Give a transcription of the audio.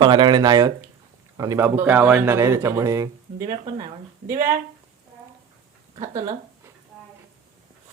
घराकडे नाही होत आणि बाबू काय आवडणार नाही, त्याच्यामुळे. दिव्याक पण नाही आवडणार. दिव्या खातलं.